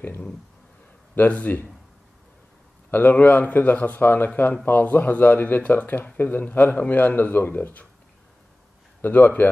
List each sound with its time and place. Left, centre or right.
1.1 s speech: left
2.9 s speech: left
9.0 s speech: left